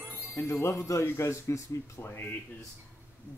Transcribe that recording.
And the level that you guys can see me play is